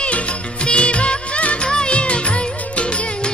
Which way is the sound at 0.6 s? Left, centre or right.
Left.